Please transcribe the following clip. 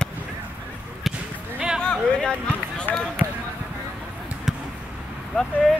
Schön, Andi. Lass ihn!